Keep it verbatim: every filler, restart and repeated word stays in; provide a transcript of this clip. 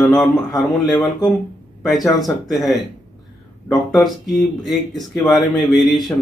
Normal hormone level को पहचान सकते हैं। डॉक्टर्स की एक इसके बारे में वेरिएशन।